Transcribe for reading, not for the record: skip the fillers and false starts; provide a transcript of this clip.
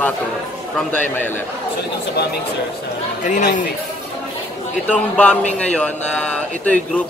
From the MILF. So itong sa bombing, sir, sa Kaninong Itong bombing ngayon, ito'y group.